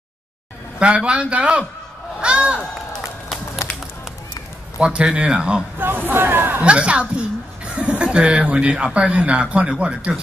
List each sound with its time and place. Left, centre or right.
0.7 s speech: right
3.6 s run: left
4.7 s speech: right
5.8 s speech: right
6.6 s speech: right
7.6 s chuckle: right
8.0 s speech: right